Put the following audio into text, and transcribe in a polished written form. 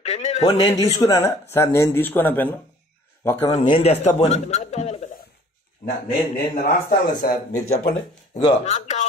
పోనీ నేను తీసుకున్నానా సార్? నేను తీసుకున్నా పెన్ను ఒక్క నేను తెస్తా పోనీ. నేను రాస్తాను సార్, మీరు చెప్పండి. ఇగో.